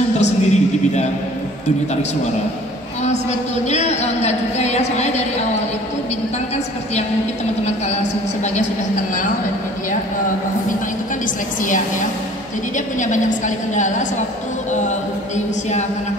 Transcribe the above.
Tersendiri di bidang dunia tarik suara. Sebetulnya enggak juga ya, soalnya dari awal itu Bintang kan seperti yang mungkin teman-teman kalian sebagian sudah kenal dari media, bahwa Bintang itu kan disleksia ya. Jadi dia punya banyak sekali kendala sewaktu di usia kanak.